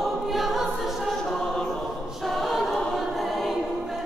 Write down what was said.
יעשה שלום, שלום עלינו.